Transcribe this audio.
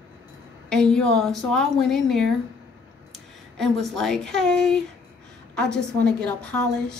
And y'all, so I went in there and was like, hey, I just want to get a polish.